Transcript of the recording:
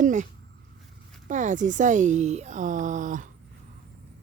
ไหม ป้าสิใส่